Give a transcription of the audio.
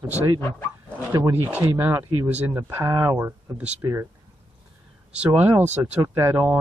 of Satan, that when he came out, he was in the power of the Spirit. So I also took that on.